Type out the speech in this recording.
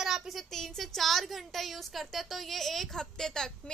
अगर आप इसे 3 से 4 घंटा यूज़ करते हैं तो ये एक हफ्ते तक।